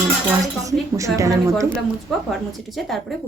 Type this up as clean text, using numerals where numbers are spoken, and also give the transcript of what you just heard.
Quash দিছি মুসুর ডালের মধ্যে। ঘরগুলো মুছবো, ঘর মুছে টুছে তারপরে।